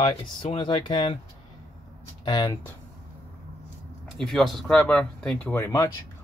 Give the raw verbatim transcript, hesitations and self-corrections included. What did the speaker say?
As soon as I can. And if you are a subscriber, thank you very much.